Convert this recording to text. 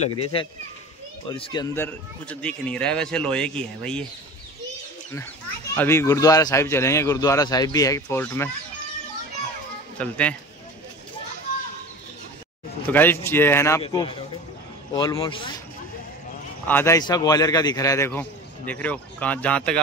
लग रही है शायद, और इसके अंदर कुछ दिख नहीं रहा है, वैसे लोहे की है भाई ये, है ना। अभी गुरुद्वारा साहिब चलेंगे, गुरुद्वारा साहिब भी है फोर्ट में, चलते हैं। तो गाइस ये है ना आपको ऑलमोस्ट आधा हिस्सा ग्वालियर का दिख रहा है, देखो देख रहे हो कहाँ जहाँ तक।